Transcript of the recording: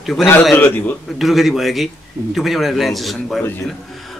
त्यो पनि दुर्गति भयो कि, त्यो पनि एउटा रियलाइजेसन भयो होइन।